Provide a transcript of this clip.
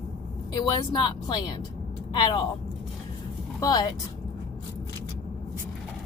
It was not planned at all. But